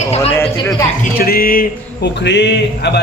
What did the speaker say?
ઓલે ખીચડી, ઉખડી આ.